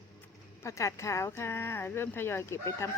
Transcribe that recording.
ผักกาดขาวค่ะ เริ่มทยอยเก็บไปทำ